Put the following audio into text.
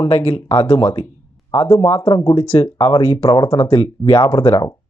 ഉണ്ടെങ്കിൽ അത് മതി. അത് മാത്രം കുടിച്ച് അവർ ഈ പ്രവർത്തനത്തിൽ വ്യാപൃതരാകും.